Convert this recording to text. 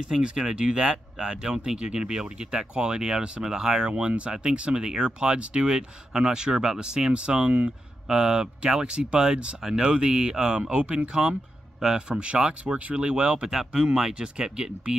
Everything's going to do that. I don't think you're going to be able to get that quality out of some of the higher ones. I think some of the AirPods do it. I'm not sure about the Samsung Galaxy Buds. I know the OpenComm from Shocks works really well, but that boom mic just kept getting beat.